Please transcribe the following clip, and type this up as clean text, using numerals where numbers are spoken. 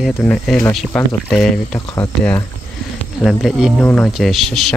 Tụi này là sẽ bán rồi tè vì ta khó tiền làm lấy ít nô nó chỉ.